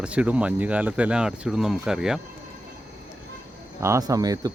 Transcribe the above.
അടച്ചിടും, മഞ്ഞുകാലത്തെല്ലാം അടച്ചിടും നമുക്കറിയാം. ആ സമയത്ത്.